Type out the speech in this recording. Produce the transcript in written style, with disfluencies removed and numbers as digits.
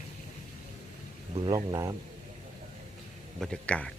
บึงร่องน้ำ บรรยากาศ